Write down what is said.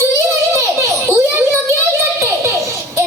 ഉയരട്ടെ, ഉയർന്നു കേൾക്കട്ടെ.